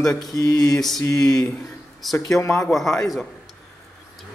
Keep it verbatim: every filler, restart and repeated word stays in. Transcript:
Aqui esse... Isso aqui é uma água raiz, ó.